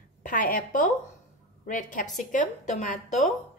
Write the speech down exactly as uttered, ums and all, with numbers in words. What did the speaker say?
Pineapple, red capsicum, tomato.